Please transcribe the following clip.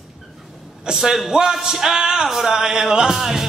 I said, watch out, I ain't lying.